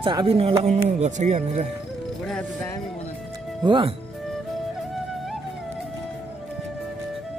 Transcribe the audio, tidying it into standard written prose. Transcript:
चाबी नलाउनु गर्छ कि भनेर। हो।